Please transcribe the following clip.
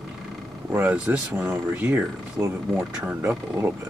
Whereas this one over here is a little bit more turned up a little bit.